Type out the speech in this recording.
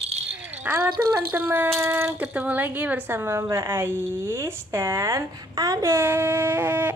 Halo teman-teman, ketemu lagi bersama Mbak Ais dan Ade.